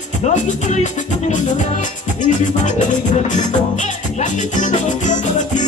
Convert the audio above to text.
Los tus yo te mirando y mi madre. La que todo para ti.